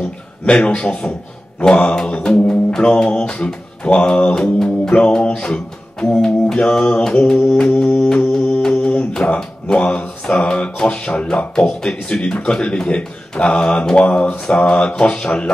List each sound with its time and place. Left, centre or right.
0.5 s speech: centre
8.1 s music: centre
8.6 s speech: centre
14.5 s a sound: left